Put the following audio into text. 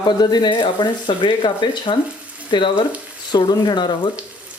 पद्धतीने आपण हे सगळे कापे छान तेलावर सोडून घेणार आहोत.